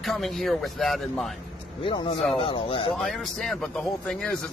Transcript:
Coming here with that in mind. We don't know nothing about all that. Well, I understand, but the whole thing is